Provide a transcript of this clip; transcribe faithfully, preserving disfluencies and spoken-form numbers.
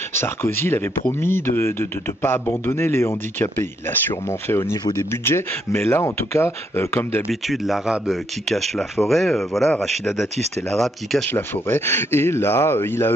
Sarkozy, il avait promis de de, de, de pas abandonner les handicapés. Il l'a sûrement fait au niveau des budgets, mais là, en tout cas, euh, comme d'habitude, l'arabe qui cache la forêt, euh, voilà, Rachida Dati, c'était l'arabe qui cache la forêt, et là, euh, il a